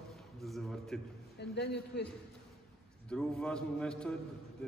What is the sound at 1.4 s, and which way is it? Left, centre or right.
Speech, left.